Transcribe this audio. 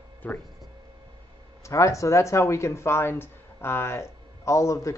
3. All right, so that's how we can find all of the